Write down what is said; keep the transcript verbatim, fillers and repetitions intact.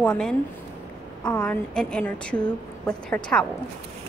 Woman on an inner tube with her towel.